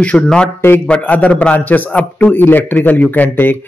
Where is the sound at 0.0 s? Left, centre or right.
Centre.